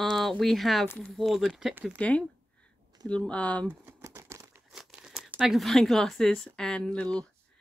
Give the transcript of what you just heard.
We have for the detective game little magnifying glasses and little